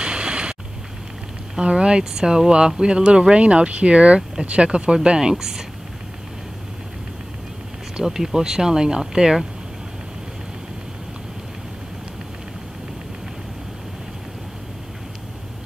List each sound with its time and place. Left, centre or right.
0.0 s a sound: right
1.6 s speech: right
7.9 s speech: centre